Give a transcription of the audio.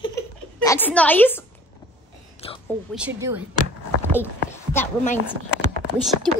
That's nice. Oh, we should do it. Hey, that reminds me. We should do it.